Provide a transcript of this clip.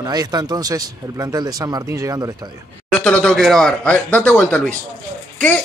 Bueno, ahí está entonces el plantel de San Martín llegando al estadio. Esto lo tengo que grabar. A ver, date vuelta, Luis. ¿Qué?